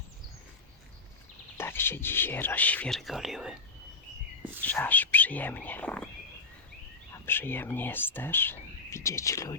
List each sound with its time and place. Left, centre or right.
1.5 s speech: centre
4.6 s speech: centre
7.3 s speech: centre